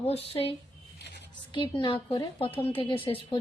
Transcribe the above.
অবশ্যই স্কিপ না করে প্রথম থেকে শেষ পর্যন্ত।